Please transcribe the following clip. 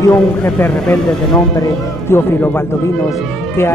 Un jefe rebelde de nombre Teófilo Valdovinos, que